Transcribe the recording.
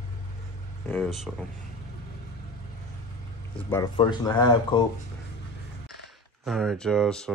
Yeah, so it's about a first and a half coat. All right, y'all. So.